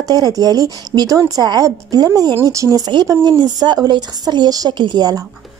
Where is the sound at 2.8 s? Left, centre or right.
Right.